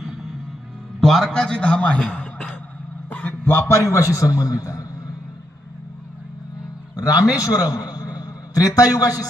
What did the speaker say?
द्वारका जे धाम आहे ते द्वापार युगाशी संबंधित आहे. रामेश्वरम त्रेतायुगाशी.